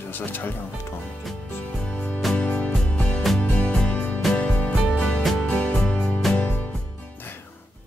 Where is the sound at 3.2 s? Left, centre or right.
Centre.